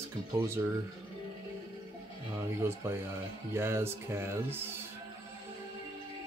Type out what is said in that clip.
Composer. He goes by Yaz Kaz.